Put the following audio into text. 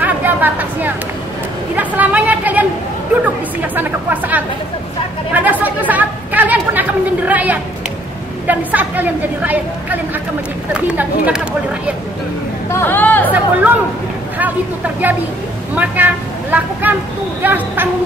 Ada batasnya. Tidak selamanya kalian duduk di singgasana kekuasaan. Pada suatu saat kalian pun akan menjadi rakyat. Dan saat kalian jadi rakyat, kalian akan menjadi terhina, dihinakan oleh rakyat. Sebelum hal itu terjadi, maka lakukan tugas tanggung.